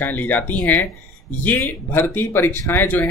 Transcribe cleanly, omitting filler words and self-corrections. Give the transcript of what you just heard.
ली जाती हैं। ये भर्ती परीक्षाएं जो